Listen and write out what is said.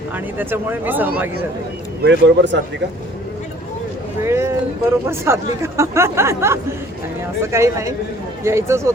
आणि त्याच्यामुळे मी सहभागी झाले. वेळ बरोबर साधली का? वेळ बरोबर साधली का? नाही, असं काही नाही, यायचंच होतं.